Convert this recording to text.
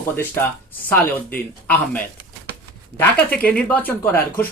উপদেষ্টা সালেহউদ্দিন আহমেদ। ঢাকা থেকে নির্বাচন করার ঘোষণা।